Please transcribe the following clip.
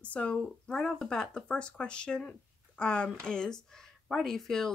So right off the bat, the first question is, why do you feel